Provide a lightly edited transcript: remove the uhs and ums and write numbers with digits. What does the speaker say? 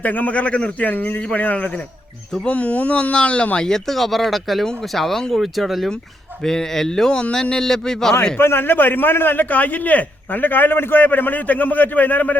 തെങ്ങമ്മക്കാരിലൊക്കെ നിർത്തിയാണ് ഇനി ഈ പണി നടത്തിന്. ഇതിപ്പോ മൂന്നും ഒന്നാണല്ലോ. മയ്യത്ത് കബറടക്കലും ശവം കുഴിച്ചിടലും എല്ലാം ഒന്ന് തന്നെയല്ലേ ഇപ്പൊ ഈ പറഞ്ഞത്. ഇപ്പൊ നല്ല വരുമാനം, നല്ല കായില്ലേ, നല്ല കായുള്ള പണിക്ക് പോയാൽ നമ്മൾ ഈ തെങ്ങമ്മ കയറ്റി വൈകുന്നേരം വരെ.